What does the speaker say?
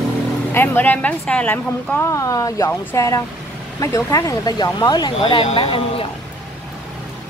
Em ở đây em bán xe là em không có dọn xe đâu. Mấy chỗ khác thì người ta dọn mới lên, ở đây em bán em không dọn.